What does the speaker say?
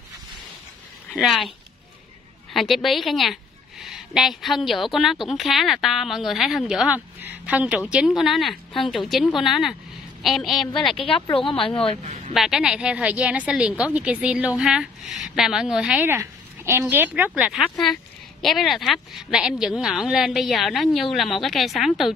Rồi, hình trái bí cả nhà. Đây, thân giữa của nó cũng khá là to, mọi người thấy thân giữa không? Thân trụ chính của nó nè, thân trụ chính của nó nè. Em với lại cái gốc luôn á mọi người. Và cái này theo thời gian nó sẽ liền cốt như cây zin luôn ha. Và mọi người thấy rồi, em ghép rất là thấp ha, ghép rất là thấp. Và em dựng ngọn lên bây giờ nó như là một cái cây xoắn từ.